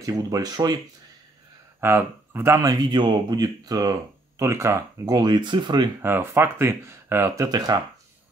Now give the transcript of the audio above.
Кивут Большой. В данном видео будет только голые цифры, факты ТТХ.